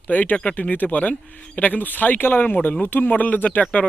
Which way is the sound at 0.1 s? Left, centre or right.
Left.